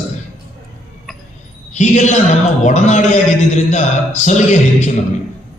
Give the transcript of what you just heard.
ಹೀಗೆಲ್ಲ ನಮ್ಮ ಒಡನಾಡಿಯಾಗಿದ್ದರಿಂದ ಸಲಿಗೆ ಹೆಚ್ಚು ನಮಗೆ.